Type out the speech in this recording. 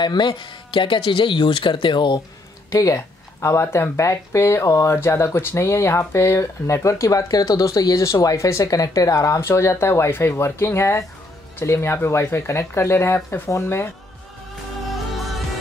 Time में क्या क्या चीज़ें यूज करते हो। ठीक है, अब आते हैं बैक पे और ज़्यादा कुछ नहीं है यहाँ पे। नेटवर्क की बात करें तो दोस्तों ये जो वाईफाई से कनेक्टेड आराम से हो जाता है, वाईफाई वर्किंग है। चलिए हम यहाँ पे वाईफाई कनेक्ट कर ले रहे हैं अपने फ़ोन में।